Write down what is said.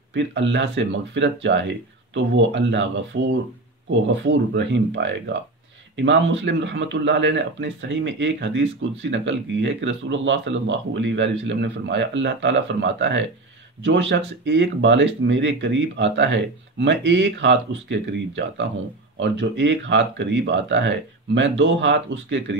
फिर अल्लाह से मगफ़िरत चाहे तो वो अल्लाह गफ़ूर को गफ़ूर रहीम पाएगा। इमाम मुस्लिम रहमतुल्लाह अलैह ने अपने सही में एक हदीस कुदसी नकल की है कि रसूलुल्लाह सल्लल्लाहु अलैहि वसल्लम ने फरमाया, अल्लाह ताला फरमाता है, जो शख्स एक बालिश्त मेरे करीब आता है मैं एक हाथ उसके करीब जाता हूँ, और जो एक हाथ करीब आता है मैं दो हाथ उसके करीब।